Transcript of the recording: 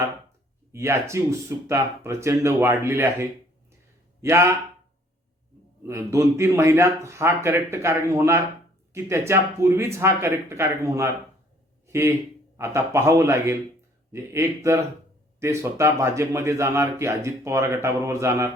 याची उत्सुकता प्रचंड वाढलेली आहे. या 2-3 महिन्यात हा करेक्ट कार्यक्रम होणार की त्याच्या पूर्वीच हा करेक्ट कार्यक्रम होणार, हे आता पाहावं लागेल. म्हणजे एक तर ते स्वतः भाजपमध्ये जाणार की अजित पवार गटाबरोबर जाणार.